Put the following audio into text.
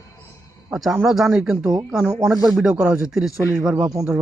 আচ্ছা, আমরা জানি কিন্তু, কারণ অনেকবার ভিডিও করা হয়েছে, 30-40 বার বা 50 বার।